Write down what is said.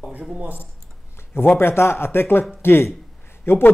Eu vou mostrar. Eu vou apertar a tecla Q. Eu